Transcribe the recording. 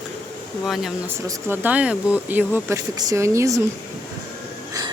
Ваня в нас розкладає, бо його перфекціонізм.